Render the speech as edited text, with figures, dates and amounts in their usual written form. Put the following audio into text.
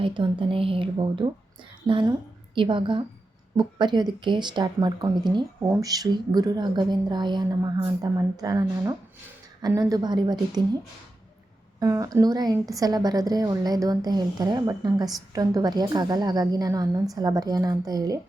ಆಯಿತು ಅಂತಲೇ ಹೇಳ್ಬೋದು. ನಾನು ಇವಾಗ ಬುಕ್ ಬರೆಯೋದಕ್ಕೆ ಸ್ಟಾರ್ಟ್ ಮಾಡ್ಕೊಂಡಿದ್ದೀನಿ. ಓಂ ಶ್ರೀ ಗುರು ರಾಘವೇಂದ್ರಾಯ ನಮಃ ಅಂತ ಮಂತ್ರನ ನಾನು 11 ಬಾರಿ ಬರಿತೀನಿ. 108 ಸಲ ಬರೆದ್ರೆ ಒಳ್ಳೆಯದು ಅಂತ ಹೇಳ್ತಾರೆ, ಬಟ್ ನಂಗೆ ಅಷ್ಟೊಂದು ಬರೆಯೋಕ್ಕಾಗಲ್ಲ. ಹಾಗಾಗಿ ನಾನು 11 ಸಲ ಬರೆಯೋಣ ಅಂತ ಹೇಳಿ.